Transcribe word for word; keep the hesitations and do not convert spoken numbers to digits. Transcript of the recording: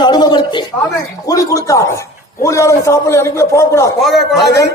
அடிமைப்படுத்தி கூலி கொடுக்காம கூலியாளர் சாப்பிடல எனக்குமே போகக்கூடாது. போகக்கூடாது. மனிதன்.